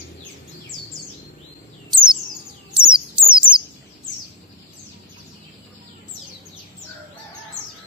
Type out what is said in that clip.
(no speech)